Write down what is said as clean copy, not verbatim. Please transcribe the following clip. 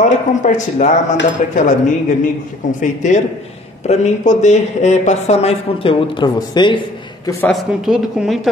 Hora compartilhar, mandar para aquela amiga, amigo que é confeiteiro, para mim poder passar mais conteúdo para vocês, que eu faço com tudo, com muito